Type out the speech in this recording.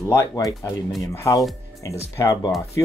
Lightweight aluminium hull and is powered by a fuel